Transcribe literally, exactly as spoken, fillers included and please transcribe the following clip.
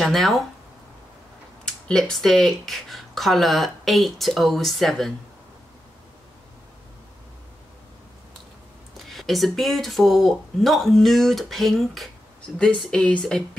Chanel lipstick color eight oh seven. It's a beautiful, not nude pink. This is a